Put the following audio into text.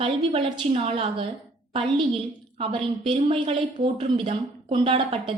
கல்வி வளர்ச்சி நாளாக பள்ளியில் அவரின் பெருமைகளைப் போற்றும் விதம் கொண்டாடப்பட்டது.